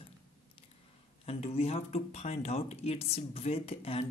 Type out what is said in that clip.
And we have to find out its breadth and